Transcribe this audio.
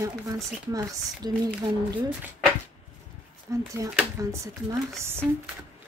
Au 27 mars 2022. 21 au 27 mars.